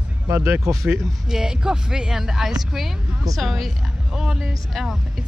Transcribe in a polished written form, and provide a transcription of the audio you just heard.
Madde, coffee. Yeah, coffee and ice cream. Coffee. So all is, oh, it's.